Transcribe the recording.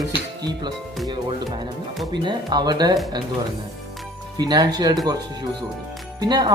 60+ year old മാനാണ്. അപ്പോൾ പിന്നെ അവരുടെ എന്ത് പറയുന്നത്, ഫിനാൻഷ്യലായിട്ട് കുറച്ച് ഇഷ്യൂസും ഉണ്ട്. പിന്നെ.